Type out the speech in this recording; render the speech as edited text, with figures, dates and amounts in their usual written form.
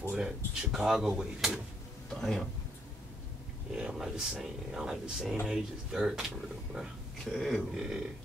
Boy, that Chicago wave here. Damn. Yeah, I'm like the same age as Durk for real, bro. Okay. Yeah.